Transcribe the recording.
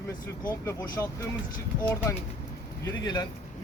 Kümesi komple boşalttığımız için oradan geri gelen.